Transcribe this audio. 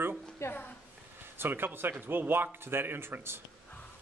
Yeah. So in a couple seconds, we'll walk to that entrance.